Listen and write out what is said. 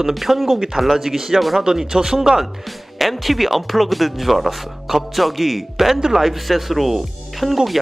편곡이 달라지기 시작을 하더니 저 순간 MTV Unplugged인 줄 알았어. 갑자기 밴드 live set으로 편곡이.